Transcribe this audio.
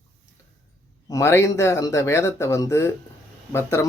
மறைந்த அந்த வேதத்தை வந்து பத்திரமா.